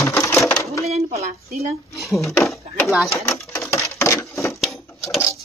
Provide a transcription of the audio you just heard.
भूल जाइन प्लास्टिक ला। प्लास्टिक।